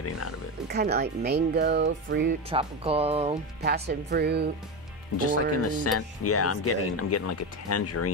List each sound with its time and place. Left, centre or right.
0.7 s speech: right
2.5 s speech: centre
5.1 s speech: left